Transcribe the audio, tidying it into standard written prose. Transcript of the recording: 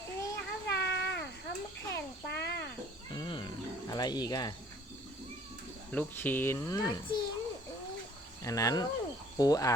นี่ข้าวปลาข้าวแข็งปลา อะไรอีกอ่ะ ลูกชิ้น ชิ้น อันนั้นปูอัด